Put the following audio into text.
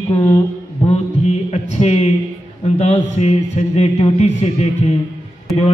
को बहुत ही अच्छे अंदाज से, सेंसिटिविटी से देखें।